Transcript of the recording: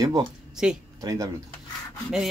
¿Tiempo? Sí. 30 minutos. Media.